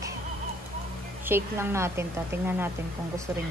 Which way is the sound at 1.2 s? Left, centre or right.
Centre.